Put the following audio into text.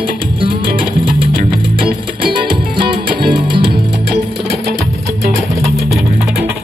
(no speech)